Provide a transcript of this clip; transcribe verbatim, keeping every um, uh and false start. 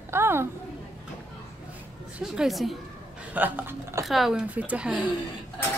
آه شنو لقيتي؟ خاوي ما فيه حتى حاجة.